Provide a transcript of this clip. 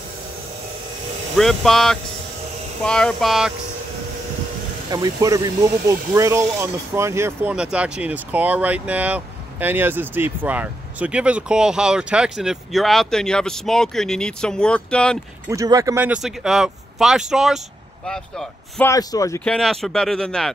Rib box, fire box, and we put a removable griddle on the front here for him that's actually in his car right now, and he has his deep fryer. So give us a call, holler, text, and if you're out there and you have a smoker and you need some work done, would you recommend us 5 stars? 5 stars. 5 stars. You can't ask for better than that.